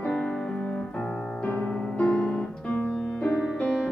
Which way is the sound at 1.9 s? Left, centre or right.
Centre.